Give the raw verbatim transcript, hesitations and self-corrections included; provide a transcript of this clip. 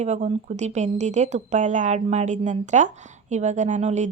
ಇವಾಗ ಒಂದು ಕುದಿ ಬೆಂದಿದೆ. ತುಪ್ಪ ಎಲ್ಲ ಆ್ಯಡ್ ಮಾಡಿದ ನಂತರ ಇವಾಗ ನಾನು ಲಿಡ್.